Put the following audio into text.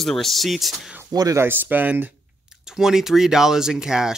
The receipt. What did I spend? $23 in cash.